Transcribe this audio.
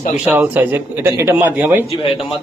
বিশাল সাইজের। এটা মাদি, হ্যাঁ ভাই? জি ভাই, এটা।